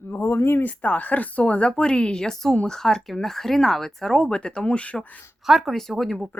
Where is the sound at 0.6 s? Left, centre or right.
Left.